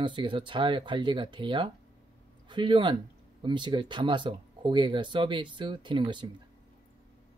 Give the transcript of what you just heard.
속에서 잘 관리가 돼야 훌륭한 음식을 담아서 고객에게 서비스 드리는 것입니다.